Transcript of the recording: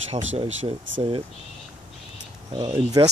How should I say it? Invest.